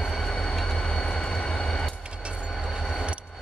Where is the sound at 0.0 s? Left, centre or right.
Centre.